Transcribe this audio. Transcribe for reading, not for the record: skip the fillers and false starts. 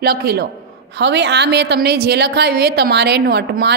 લખી લો. હવે આ મેં તમને જે લખાયું એ તમારે નોટમાં.